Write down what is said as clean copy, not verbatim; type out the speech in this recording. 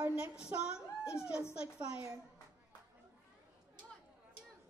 Our next song is Just Like Fire.